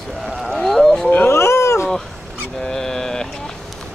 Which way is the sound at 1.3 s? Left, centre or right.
Left.